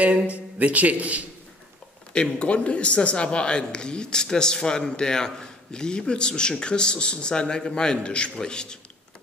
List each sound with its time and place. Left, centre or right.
0.0 s speech: right
2.1 s a man's voice: left